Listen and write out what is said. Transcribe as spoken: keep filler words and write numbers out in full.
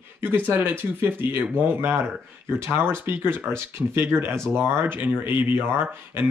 You could set it at two fifty, it won't matter. Your tower speakers are configured as large in your A V R, and